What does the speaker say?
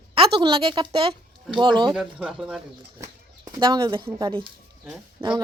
এতক্ষণ লাগে কাটতে বলো। আমাকে দেখেন কাটি। হ্যাঁ।